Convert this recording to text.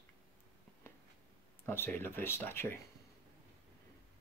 Absolutely love this statue.